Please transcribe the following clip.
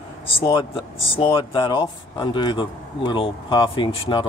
Slide that off, undo the little half-inch nut.